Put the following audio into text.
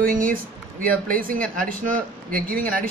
Doing is we are placing an additional, we are giving an additional.